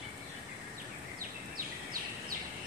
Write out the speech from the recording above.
(no speech)